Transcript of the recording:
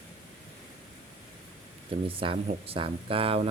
จะมี 36 39นะ